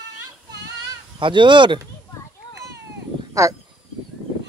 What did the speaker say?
हजुर।